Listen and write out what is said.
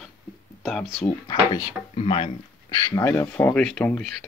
Dazu habe ich meine Schneidervorrichtung. Ich